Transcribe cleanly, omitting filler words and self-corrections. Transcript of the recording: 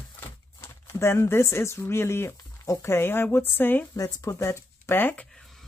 Then this is really okay, I would say. Let's put that back.